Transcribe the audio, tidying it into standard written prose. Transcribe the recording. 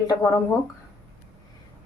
তেলটা গরম হোক।